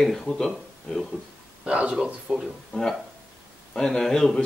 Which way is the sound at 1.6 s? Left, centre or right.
Right.